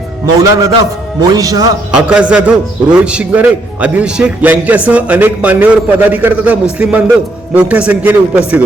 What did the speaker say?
मौला नदाफ, मोईन शहा, आकाश जाधव, रोहित शिंगारे, आदिल शेख यांच्यासह अनेक मान्यवर पदाधिकारी तथा मुस्लिम बांधव मोठ्या संख्येने उपस्थित.